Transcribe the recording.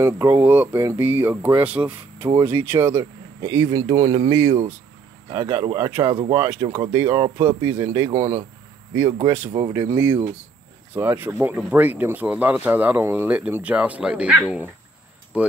Grow up and be aggressive towards each other, and even during the meals, I try to watch them because they are puppies and they're gonna be aggressive over their meals. So I want to break them. So a lot of times I don't let them joust like they doing. But